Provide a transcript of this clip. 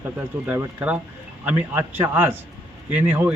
करता तो डायव्हर्ट करा. आम्ही आजच्या आज एनी हो.